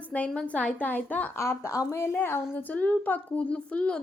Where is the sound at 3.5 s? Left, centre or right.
Centre.